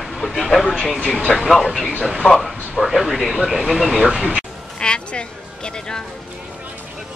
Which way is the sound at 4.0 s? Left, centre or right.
Centre.